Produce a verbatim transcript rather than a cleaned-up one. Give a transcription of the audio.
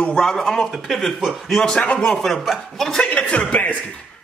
Robert. I'm off the pivot foot. You know what I'm saying? I'm going for the, I'm taking it to the basket.